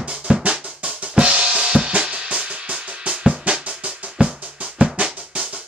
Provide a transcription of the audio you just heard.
(no speech)